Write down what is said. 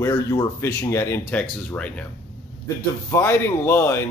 Where you are fishing at in Texas right now. The dividing line.